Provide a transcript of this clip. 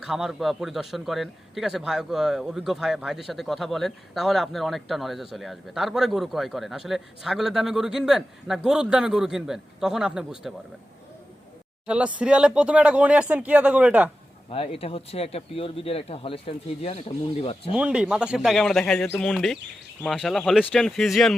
খামার পরিদর্শন করেন, ঠিক আছে, ভাই অভিজ্ঞ ভাইদের সাথে কথা বলেন, তাহলে আপনার অনেকটা নলেজে চলে আসবে। তারপরে গরু ক্রয় করেন। আসলে ছাগলের দামে গরু কিনবেন না গরুর দামে গরু কিনবেন, তখন আপনি বুঝতে পারবেন। মাশাআল্লাহ, সিরিয়ালে প্রথমে একটা গরু নিয়ে আসছেন, কি জাতের গরু এটা? ভাই এটা হচ্ছে একটা পিওর বিডের একটা হলস্টাইন ফ্রিজিয়ান, এটা মুন্ডি বাচ্চা। মুন্ডি, মাথা শেপটাকে আমরা দেখাই যেহেতু মুন্ডি। মাশাআল্লাহ, হলস্টাইন ফ্রিজিয়ান।